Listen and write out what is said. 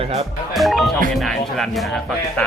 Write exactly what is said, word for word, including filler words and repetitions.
ครับ มีช่อง เอ็น ไอ มิชลันอยู่นะฮะฝากติดตาม